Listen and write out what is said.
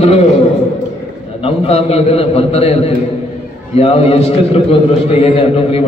ನಮ್ಮ ಫ್ಯಾಮಿಲಿ ಬರ್ತಾನೆ ಇರ್ತೀವಿ. ಯಾವ ಎಷ್ಟು ಹತ್ರಕ್ಕೆ ಹೋದ್ರು ಅಷ್ಟೇ, ಏನೇ ನೌಕರಿ.